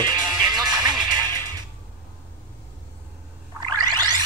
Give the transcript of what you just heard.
人間のために。